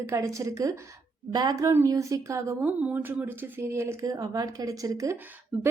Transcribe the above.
கிடச்சிருக்கு. பேக்ரவுண்ட் மியூசிக்காகவும் மூன்று முடிச்சு சீரியலுக்கு அவார்ட் கிடைச்சிருக்கு.